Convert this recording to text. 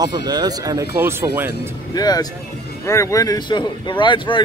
Off of this, and they closed for wind. Yeah, it's very windy, so the ride's very